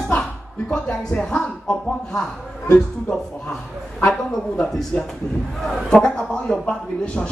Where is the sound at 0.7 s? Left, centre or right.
Centre.